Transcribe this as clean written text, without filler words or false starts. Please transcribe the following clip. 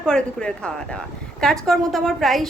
পরে দুপুরের খাওয়া দাওয়া। কাজকর্ম তো আমার প্রায়।